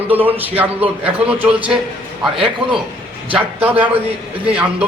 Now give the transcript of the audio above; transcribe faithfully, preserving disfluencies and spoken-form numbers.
আন্দোলন, সেই আন্দোলন এখনও চলছে। আর এখনও যাত্রাভাবে আন্দোলন।